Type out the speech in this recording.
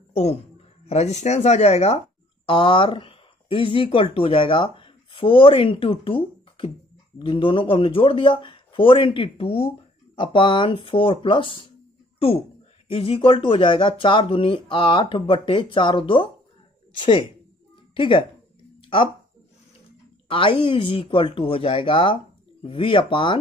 ओम। Resistance आ जाएगा R is equal to हो जाएगा 4 इंटू 2, इन दोनों को हमने जोड़ दिया, 4 into 2 upon 4 plus 2 is equal to हो जाएगा 4 दूनी 8 बटे 4 2 6। ठीक है, अब I is equal to हो जाएगा V अपान।